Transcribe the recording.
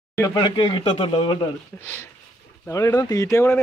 എപ്പോഴൊക്കെ കിട്ടത്തുള്ളൂ. അതുകൊണ്ടാണ് നമ്മളിടുന്ന തീറ്റയും കൂടെ.